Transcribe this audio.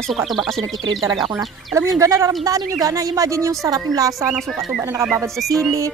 Suka tuba kasi nagkikrave talaga ako na. Alam mo yung gana, na ano nyo gana, imagine yung sarap yung lasa ng suka tuba na nakababad sa sili.